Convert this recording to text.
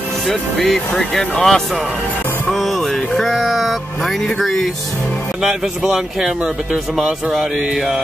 Should be freaking awesome. Holy crap, 90 degrees. Not visible on camera, but there's a Maserati